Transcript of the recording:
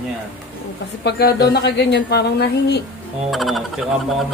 Yan. Kasi pagka daw nakaganyan, parang nahingi. Oo, tsaka baka.